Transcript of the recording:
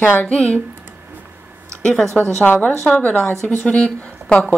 کردیم، این قسمت شلوارش هم به راحتی می‌تونید پاک کنید.